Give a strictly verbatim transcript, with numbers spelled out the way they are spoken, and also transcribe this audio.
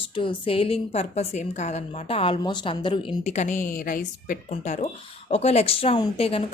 Selling purpose ఏం కాదనమాట. Almost అందరూ ఇంటికనే రైస్ పెట్టుకుంటారు. ఒకవేళ ఎక్స్ట్రా ఉంటే కనుక.